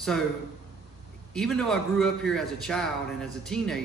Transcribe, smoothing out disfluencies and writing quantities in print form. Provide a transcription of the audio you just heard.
So even though I grew up here as a child and as a teenager,